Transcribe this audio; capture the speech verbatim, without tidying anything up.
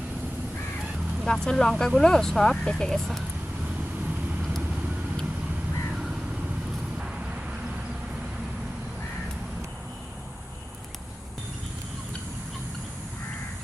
গাছের লঙ্কাগুলো সব পেকে গেছে।